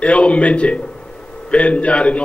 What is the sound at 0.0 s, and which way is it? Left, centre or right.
A man's voice, left.